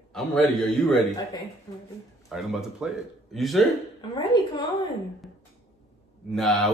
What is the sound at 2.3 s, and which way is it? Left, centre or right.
A man's voice, centre.